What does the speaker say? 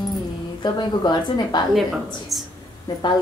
तपाईँको घर चाहिँ नेपाल? नेपालगञ्ज। नेपाल।